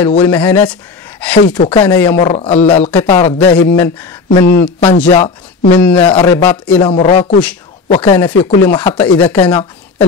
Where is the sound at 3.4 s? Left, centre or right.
Centre.